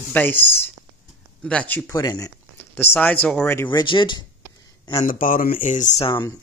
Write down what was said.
Base that you put in it. The sides are already rigid and the bottom is